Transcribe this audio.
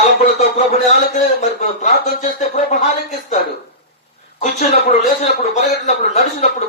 తలంపులతో ప్రభుని మరి ప్రార్థన చేస్తే ప్రభు ఆలకిస్తాడు. కూర్చున్నప్పుడు, లేచినప్పుడు, పరిగెట్టినప్పుడు, నడిచినప్పుడు.